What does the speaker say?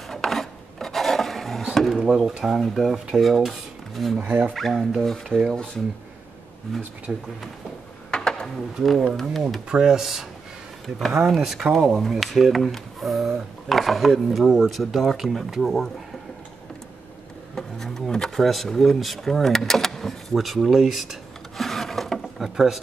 You can see the little tiny dovetails and the half blind dovetails in this particular little drawer. And I'm going to press it. Behind this column is hidden, it's a hidden drawer. It's a document drawer. And I'm going to press a wooden spring, which released. I pressed